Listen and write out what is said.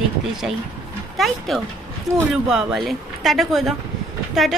দেখতে চাই, তাই তো? ওলু বাবালে, টাটা করে দাও, টাটা।